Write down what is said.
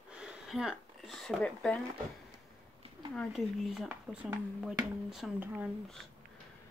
Yeah, it's a bit bent. I do use that for some weddings sometimes.